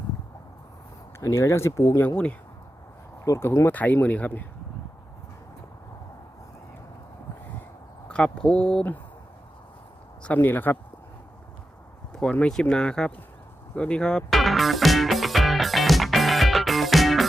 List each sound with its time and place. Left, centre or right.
1.2 s speech: left
3.2 s speech: left
3.7 s speech: left
8.0 s speech: centre
10.2 s speech: left
12.2 s speech: centre
14.3 s music: centre